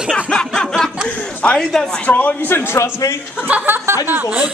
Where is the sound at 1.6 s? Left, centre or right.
Centre.